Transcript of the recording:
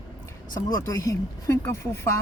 สำรวจตัวเอง ก็ฟูฟ้า